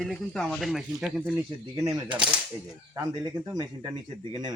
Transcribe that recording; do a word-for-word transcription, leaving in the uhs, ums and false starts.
দিলে কিন্তু আমাদের মেশিনটা কিন্তু নিচের দিকে নেমে যাবে। এই যে টান দিলে কিন্তু মেশিনটা নিচের দিকে নেমে।